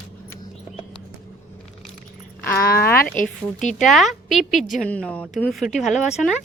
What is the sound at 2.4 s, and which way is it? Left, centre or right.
Speech, centre.